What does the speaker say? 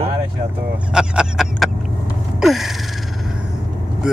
Are și ato.